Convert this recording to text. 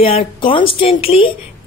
They are constantly